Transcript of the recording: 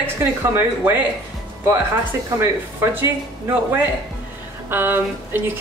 It's going to come out wet, but it has to come out fudgy, not wet. And you